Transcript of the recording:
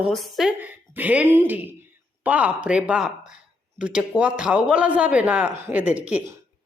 হচ্ছে ভেন্ডি। বাপ রে বাপ, দুটো কথাও বলা যাবে না এদেরকে।